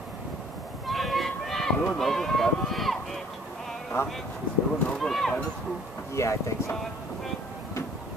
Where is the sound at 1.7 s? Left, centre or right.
Centre.